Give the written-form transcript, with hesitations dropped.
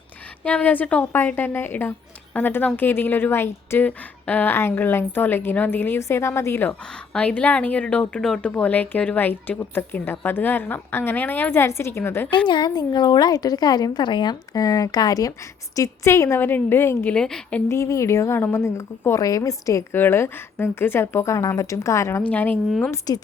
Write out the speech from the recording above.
ഞാൻ വിചാരിച്ചു ടോപ്പായിട്ട് തന്നെ ഇടാം, എന്നിട്ട് നമുക്ക് ഏതെങ്കിലും ഒരു വൈറ്റ് ആങ്കിൾ ലെങ്ത്തോ ലെഗിനോ എന്തെങ്കിലും യൂസ് ചെയ്താൽ മതിയല്ലോ. ഇതിലാണെങ്കിൽ ഒരു ഡോട്ട് ഡോട്ട് പോലെയൊക്കെ ഒരു വൈറ്റ് കുത്തൊക്കെ ഉണ്ട്. അപ്പോൾ അത് കാരണം അങ്ങനെയാണ് ഞാൻ വിചാരിച്ചിരിക്കുന്നത്. ഞാൻ നിങ്ങളോടായിട്ടൊരു കാര്യം പറയാം. കാര്യം സ്റ്റിച്ച് ചെയ്യുന്നവരുണ്ട് എങ്കിൽ എന്റെ ഈ വീഡിയോ കാണുമ്പോൾ നിങ്ങൾക്ക് കുറേ മിസ്റ്റേക്കുകൾ നിങ്ങൾക്ക് ചിലപ്പോൾ കാണാൻ പറ്റും. കാരണം ഞാൻ എങ്ങും സ്റ്റിച്ച്